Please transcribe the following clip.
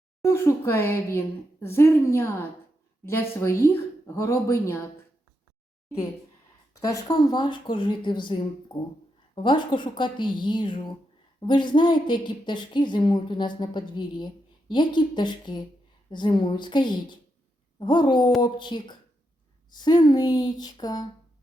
Що шукає він? Зернят для своїх горобенят. Діти, пташкам важко жити взимку, важко шукати їжу. Ви ж знаєте, які пташки зимують у нас на подвір'ї? Які пташки зимують? Скажіть. Горобчик, синичка.